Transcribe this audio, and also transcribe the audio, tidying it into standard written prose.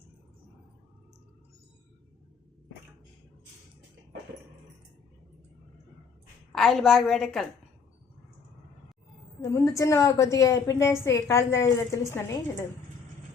Oil బాగా వేడెక్కాలి. ముందు చిన్న కొద్దిగా పిండి వేస్తే కాలిందా తెలుస్తుందండి. ఇది.